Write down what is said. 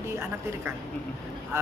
Dianaktirikan.